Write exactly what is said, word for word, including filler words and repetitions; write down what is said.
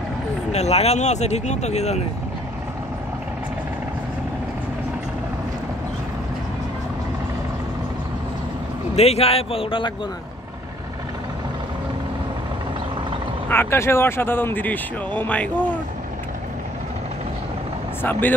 লাগানো আছে ঠিক মতো কি জানে। দেখা আয় পর ওটা লাগবো না। আকাশের অসাধারণ দৃশ্য, ও মাই গড। সাব্বির।